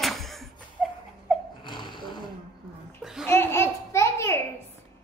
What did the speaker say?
It's feathers.